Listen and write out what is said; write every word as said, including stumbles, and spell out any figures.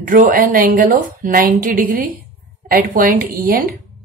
Draw an angle of ninety degree at point E and.